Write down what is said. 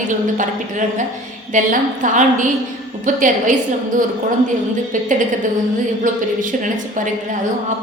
வந்து பரப்பிட்டுறாங்க. இதெல்லாம் தாண்டி 36 வயசில் வந்து ஒரு குழந்தைய வந்து பெற்றெடுக்கிறது வந்து எவ்வளோ பெரிய விஷயம் நினச்சி பாருங்களேன். அதுவும்.